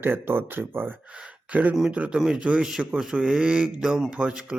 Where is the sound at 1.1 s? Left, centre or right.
Centre.